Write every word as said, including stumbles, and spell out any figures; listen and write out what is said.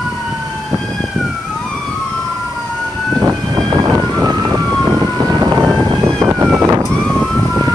(no speech)